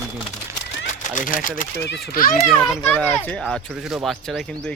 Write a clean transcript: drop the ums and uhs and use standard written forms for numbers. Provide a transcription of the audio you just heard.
কিন্তু। আর এখানে একটা দেখতে পাচ্ছি ছোট ব্রিজের মতন করা আছে, আর ছোট ছোট বাচ্চারা কিন্তু।